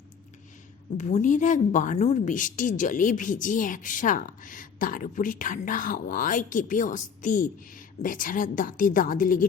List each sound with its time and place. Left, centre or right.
0.9 s a woman's voice: left